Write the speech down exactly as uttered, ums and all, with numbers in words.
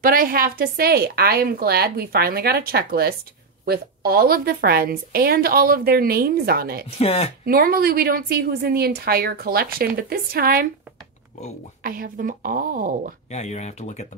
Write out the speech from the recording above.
But I have to say, I am glad we finally got a checklist with all of the friends and all of their names on it. Yeah. Normally we don't see who's in the entire collection, but this time, Whoa. I have them all. Yeah, you don't have to look at the